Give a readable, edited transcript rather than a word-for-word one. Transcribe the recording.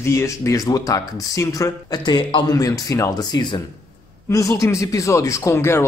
Dias desde o ataque de Cintra até ao momento final da season. Nos últimos episódios, com Geralt